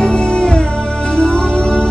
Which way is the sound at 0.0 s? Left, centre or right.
Left.